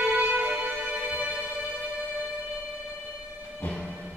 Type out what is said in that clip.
(no speech)